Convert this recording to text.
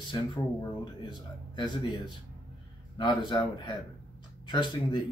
Sinful world is as it is, not as I would have it. Trusting that